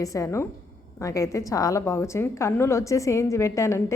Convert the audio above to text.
చేశాను. నాకైతే చాలా బాగా వచ్చింది. కన్నులు వచ్చేసి ఏం పెట్టానంటే.